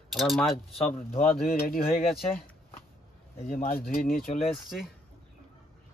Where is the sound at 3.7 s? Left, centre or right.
Left.